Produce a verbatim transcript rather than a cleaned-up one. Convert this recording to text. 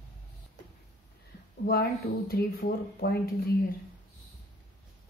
One, two, three, four point is here.